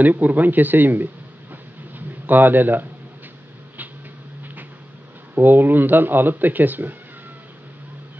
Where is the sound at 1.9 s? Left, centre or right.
Right.